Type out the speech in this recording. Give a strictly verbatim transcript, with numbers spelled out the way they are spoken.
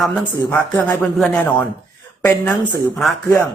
ทำหนังสือพระเครื่องให้เพื่อนๆแน่นอน เป็นหนังสือพระเครื่อง